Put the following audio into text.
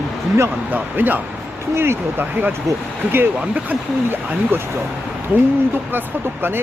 분명합니다. 왜냐? 통일이 되었다 해가지고 그게 완벽한 통일이 아닌 것이죠. 동독과 서독 간의.